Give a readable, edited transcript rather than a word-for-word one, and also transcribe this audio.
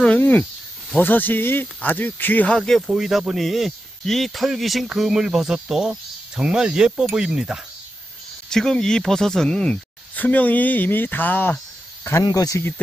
버섯이 아주 귀하게 보이다 보니 이 털기신 그물버섯도 정말 예뻐 보입니다. 지금 이 버섯은 수명이 이미 다 간 것이기 때문에.